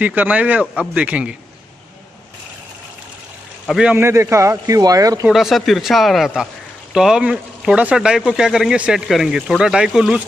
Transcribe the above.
ठीक करना है अब देखेंगे। अभी हमने देखा कि वायर थोड़ा सा तिरछा आ रहा था, तो हम थोड़ा सा डाई को क्या करेंगे, सेट करेंगे। थोड़ा डाई को लूज।